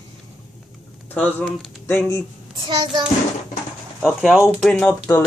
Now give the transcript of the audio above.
Tuzum thingy. Tuzum. Okay, I'll open up the